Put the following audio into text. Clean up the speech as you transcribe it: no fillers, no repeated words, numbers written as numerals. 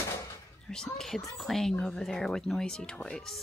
There's some kids playing over there with noisy toys.